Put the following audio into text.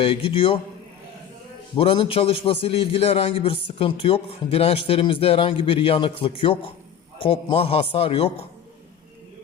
Gidiyor. Buranın çalışması ile ilgili herhangi bir sıkıntı yok. Dirençlerimizde herhangi bir yanıklık yok. Kopma, hasar yok.